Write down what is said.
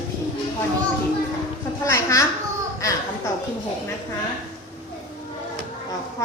ผิดข้อนี้ผิดค่ะข้อเท่าไหร่คะ คำตอบคือ6นะคะ ตอบข้อ